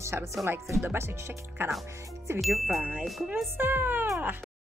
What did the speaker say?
Deixar o seu like, isso ajuda bastante aqui no canal. Esse vídeo vai começar!